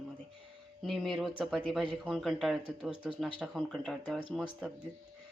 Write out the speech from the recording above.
नेहमी रोज चपाती भाजी खाऊन कंटाळा येतो, तोच तोच नाश्ता खाऊन कंटाळा, त्यावेळेस मस्त अगदी.